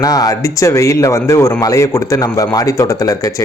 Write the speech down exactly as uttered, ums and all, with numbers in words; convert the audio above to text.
அடித்த வெயிலில் வந்து ஒரு மழையை கொடுத்து நம்ம மாடி தோட்டத்தில் இருக்க.